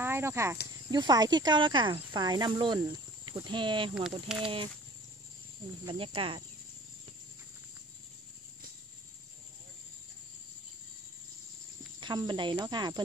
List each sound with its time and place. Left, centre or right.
0.0 s speech: centre
4.3 s speech: centre
5.9 s speech: centre
12.0 s speech: centre